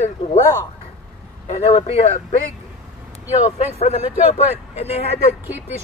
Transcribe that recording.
Walk, and it would be a big, thing for them to do. And they had to keep these.